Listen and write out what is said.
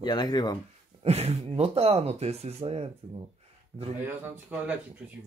Ja nagrywam. No ta, no ty jesteś zajęty, no. Drugi. A ja znam tylko leki przeciw.